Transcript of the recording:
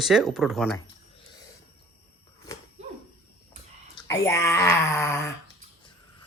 ওপৰত হোৱা নাই। আয়া।